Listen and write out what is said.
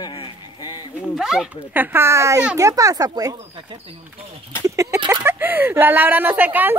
Ay, ¿qué pasa, pues? La Laura no se cansa.